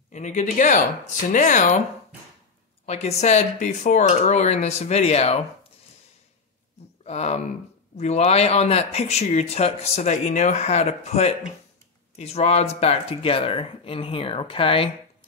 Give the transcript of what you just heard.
And you're good to go. So now, like I said before earlier in this video, rely on that picture you took so that you know how to put these rods back together in here, okay?